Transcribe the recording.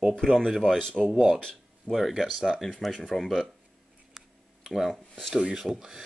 or put on the device or what, where it gets that information from, but, well, still useful.